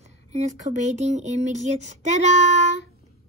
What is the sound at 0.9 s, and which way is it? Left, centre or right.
Speech, right.